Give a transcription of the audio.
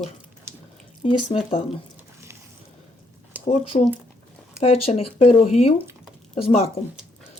І сметану. Хочу печених пирогів з маком.